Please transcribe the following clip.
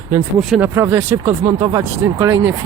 Więc muszę naprawdę szybko zmontować ten kolejny film.